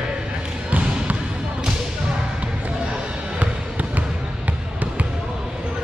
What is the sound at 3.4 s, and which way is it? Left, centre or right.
Trickle, right.